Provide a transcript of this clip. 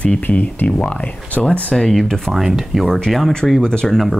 VPdy. So let's say you've defined your geometry with a certain number